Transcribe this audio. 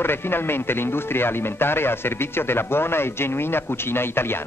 Finalmente l'industria alimentare al servizio della buona e genuina cucina italiana.